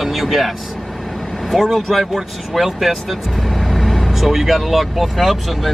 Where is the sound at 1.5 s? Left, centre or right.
Centre.